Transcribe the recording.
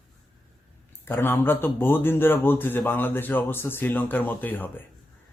কারণ আমরা তো বহুদিন ধরে বলছি যে বাংলাদেশের অবস্থা শ্রীলঙ্কার মতোই হবে।